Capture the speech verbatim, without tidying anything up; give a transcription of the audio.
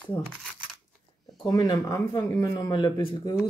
So, da kommen am Anfang immer noch mal ein bisschen